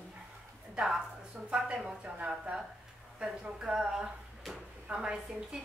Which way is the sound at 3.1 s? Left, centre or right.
Centre.